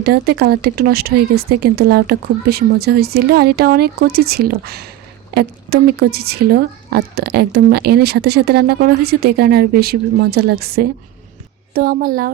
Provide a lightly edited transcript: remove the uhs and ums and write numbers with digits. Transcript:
এটাতে কালারটা একটু নষ্ট হয়ে গেছে, কিন্তু লাউটা খুব বেশি মজা হয়েছিল। আর এটা অনেক কচি ছিল, একদমই কচি ছিল, আর একদম এনে সাথে সাথে রান্না করা হয়েছে, তো এই কারণে আর বেশি মজা লাগছে। তো আমার লাউ।